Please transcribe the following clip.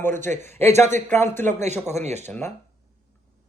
মরেছে, এই জাতির ক্রান্তি লগ্নে এইসব কথা নিয়ে এসছেন না?